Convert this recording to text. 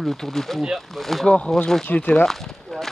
Le tour de cou. Encore, heureusement qu'il était là.